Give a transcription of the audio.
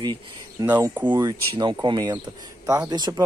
não curte, não comenta, tá? Deixa pra